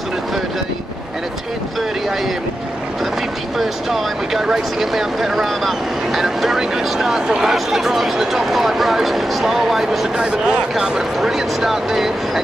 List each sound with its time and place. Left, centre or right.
3.5 s speech: centre